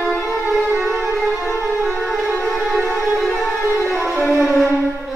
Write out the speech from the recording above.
(no speech)